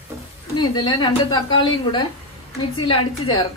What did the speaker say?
ഇനി ഇതിൽ 2 തക്കാളിയും കൂടെ മിക്സിയിൽ അടിച്ച് ചേർക്കാം.